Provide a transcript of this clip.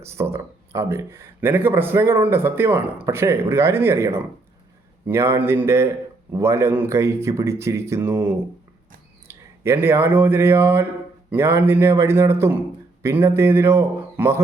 സ്തോത്രം. ആമേൻ. നിനക്ക് പ്രശ്നങ്ങളുണ്ട്, സത്യമാണ്. പക്ഷേ ഒരു കാര്യം നീ അറിയണം, ഞാൻ നിന്റെ വലം കൈക്ക് പിടിച്ചിരിക്കുന്നു. എന്റെ ആലോചനയാൽ ഞാൻ നിന്നെ വഴി നടത്തും. പിന്നത്തേതിലോ.